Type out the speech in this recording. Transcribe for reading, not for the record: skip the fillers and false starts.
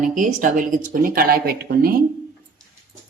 Stove వెలిగించుకుని కళాయి పెట్టుకుని.